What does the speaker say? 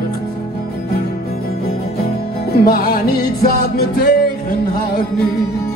Maar niets dat me tegenhoudt nu.